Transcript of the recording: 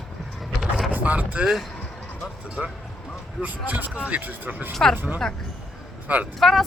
Czwarty. Czwarty, tak? No, już ciężko zliczyć trochę się zaczyna. Czwarty, tak. Czwarty. Dwa razy.